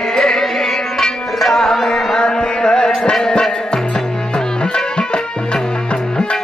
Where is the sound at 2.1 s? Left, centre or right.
Left.